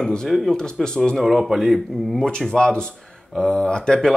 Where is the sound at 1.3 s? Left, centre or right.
Centre.